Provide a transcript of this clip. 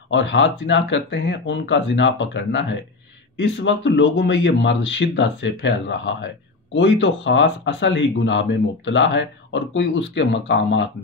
और हाथ ज़िना करते हैं, उनका ज़िना पकड़ना है। इस वक्त लोगों में ये मर्ज़ शिद्दत से फैल रहा है। कोई तो ख़ास असल ही गुनाह में मुब्तला है और कोई उसके मकामात।